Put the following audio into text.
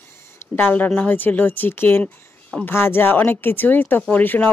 ডাল রান্না হয়েছিল, চিকেন ভাজা, অনেক কিছুই। তো পরিশোনা।